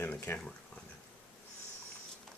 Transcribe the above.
In the camera on it.